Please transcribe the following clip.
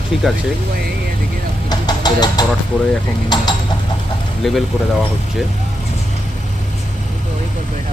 ঠিক আছে, এটা ভরাট করে এখন লেবেল করে দেওয়া হচ্ছে।